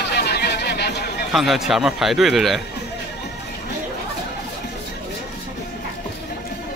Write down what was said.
看看前面排队的人。